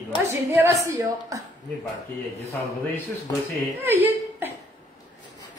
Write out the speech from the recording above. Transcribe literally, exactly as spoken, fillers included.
La génération. Mais barki يجي صار يسوس قوسي. اي.